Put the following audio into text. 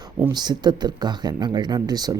உம் சித்தத்திற்காக நாங்கள் நன்றி.